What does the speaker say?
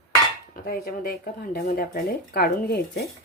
आता याच्यामध्ये एका भांड्यामध्ये आपल्याला काढून घ्यायचे.